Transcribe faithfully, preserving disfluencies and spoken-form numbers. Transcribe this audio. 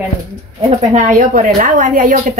Eso pensaba yo por el agua, decía yo que